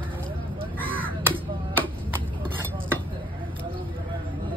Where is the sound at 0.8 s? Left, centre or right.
Centre.